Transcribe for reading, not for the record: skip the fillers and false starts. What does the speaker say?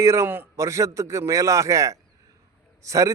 1000 வருஷத்துக்கு மேலாக.